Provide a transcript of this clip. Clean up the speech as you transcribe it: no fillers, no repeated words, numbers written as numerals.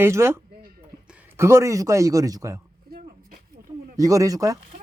해줘요? 그거를 해줄까요? 이거를 해줄까요? 그냥 어떤 거나. 이거를 해줄까요?